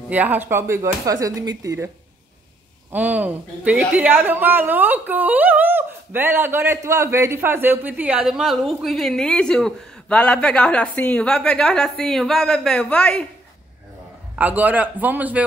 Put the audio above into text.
Ia raspar o bigode e fazer o de mentira. Um penteado maluco! Uhul! Bela, agora é tua vez de fazer o penteado maluco. E Vinícius, vai lá pegar os lacinhos, vai pegar os lacinhos, vai, bebê, vai! Agora vamos ver.